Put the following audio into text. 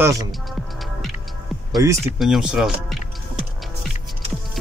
Повиснет на нем сразу.